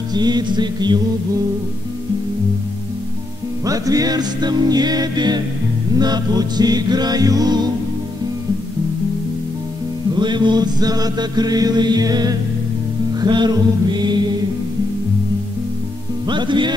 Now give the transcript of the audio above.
Птицы к югу. В отверстом небе на пути к краю плывут золотокрылые хоругви. В